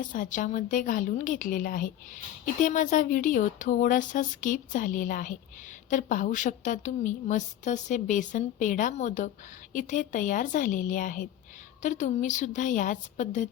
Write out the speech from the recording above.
साच्यामध्ये घालून घेतलेला आहे. इथे माझा व्हिडिओ थोडासा स्किप झालेला आहे. तर पाहू शकता तुम्ही, मस्त असे बेसन पेढा मोदक इथे तयार झालेले आहेत. तर तुम्हीसुद्धा याच पद्धती.